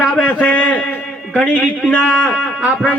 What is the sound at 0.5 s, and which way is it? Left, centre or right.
A man's voice, left.